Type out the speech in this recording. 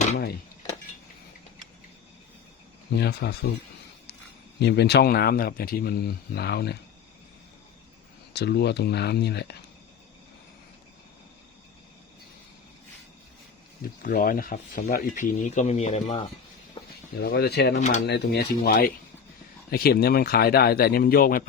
ไม่ เนี่ยฝาสูบ นี่เป็นช่องน้ำนะครับอย่างที่มันร้าวเนี่ย จะรั่วตรงน้ำนี่แหละ เรียบร้อยนะครับสำหรับ EP นี้ก็ไม่มีอะไรมาก เดี๋ยวเราก็จะแช่น้ำมันไอ้ตรงนี้ทิ้งไว้ ไอ้เข็มเนี่ยมันคลายได้ แต่อันนี้มันโยกไม่